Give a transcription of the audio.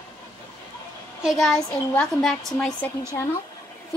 Hey guys, and welcome back to my second channel,